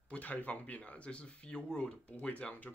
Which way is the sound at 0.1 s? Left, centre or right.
Left.